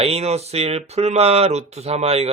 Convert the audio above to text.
마이너스 1 풀마 루트 3i가.